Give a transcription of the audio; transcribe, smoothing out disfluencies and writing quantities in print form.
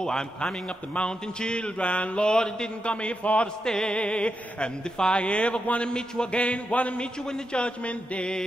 I'm climbing up the mountain, children. Lord, it didn't come here for to stay. And if I ever want to meet you again, want to meet you in the judgment day.